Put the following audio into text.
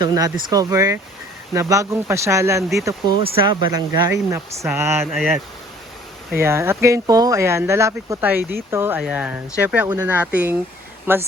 Na-discover na bagong pasyalan dito po sa Barangay Napsan. Ayan. Ayan. At ngayon po, ayan, lalapit po tayo dito. Ayan. Siyempre, ang una nating